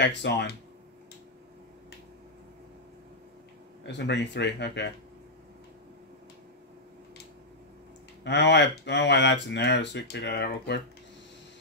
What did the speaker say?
X on. It's gonna bring you 3. Okay. I don't know why that's in there. Let's take that out real quick.